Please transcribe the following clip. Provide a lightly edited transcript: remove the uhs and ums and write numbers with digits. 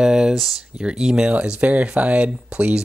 Says your email is verified. Please